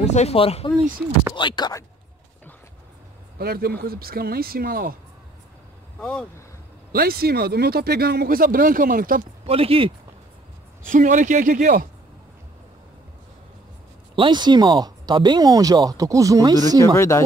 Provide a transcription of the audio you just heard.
Vamos sair fora. Olha lá em cima. Ai, caralho. Galera, tem uma coisa piscando lá em cima, lá, ó. Aonde? Lá em cima, o meu tá pegando alguma coisa branca, mano. Que tá... Olha aqui. Sumiu, olha aqui, aqui, aqui, ó. Lá em cima, ó. Tá bem longe, ó. Tô com o zoom lá em cima. O duro que é verdade.